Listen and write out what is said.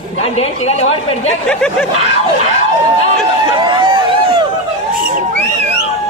ಗಂಡ ಹೆಂಡತಿಗಲ್ಲಿ ಹೊರಟ್ಬೇಡ.